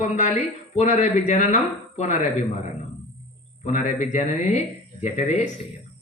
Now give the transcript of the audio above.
పొందాలి? పునరభి జననం, పునరభి మరణం, పునరభి జనని జఠరే శయనం.